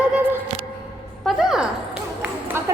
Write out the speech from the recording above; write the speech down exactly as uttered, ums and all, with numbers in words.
పదా. అక్కడ.